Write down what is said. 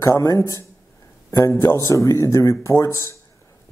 Comment, and also the reports.